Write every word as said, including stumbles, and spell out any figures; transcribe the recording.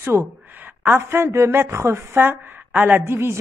Afin de mettre fin à la division.